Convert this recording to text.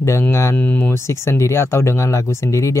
dengan musik sendiri atau dengan lagu sendiri.